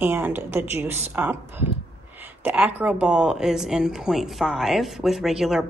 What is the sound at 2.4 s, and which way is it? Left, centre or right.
Speech, centre.